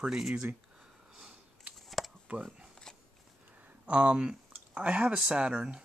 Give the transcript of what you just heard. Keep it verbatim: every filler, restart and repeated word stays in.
Pretty easy. But um, I have a Saturn.